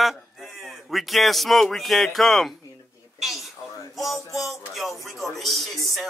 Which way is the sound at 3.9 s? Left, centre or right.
Centre.